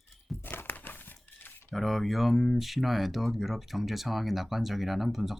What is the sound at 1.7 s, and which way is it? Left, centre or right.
Speech, centre.